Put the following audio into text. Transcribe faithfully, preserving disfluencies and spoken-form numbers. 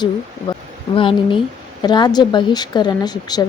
వానిని రాజ్య బహిష్కరణ శిక్ష.